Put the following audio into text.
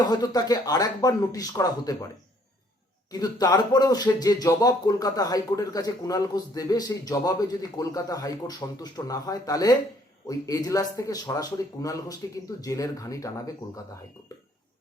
হয়তো তাকে আর একবার নোটিশ করা হতে পারে, কিন্তু তারপরেও সে যে জবাব কলকাতা হাইকোর্টের কাছে কুণাল ঘোষ দেবে, সেই জবাবে যদি কলকাতা হাইকোর্ট সন্তুষ্ট না হয়, তাহলে ওই এজলাস থেকে সরাসরি কুণাল ঘোষকে কিন্তু জেলের ঘানি টানাবে কলকাতা হাইকোর্ট।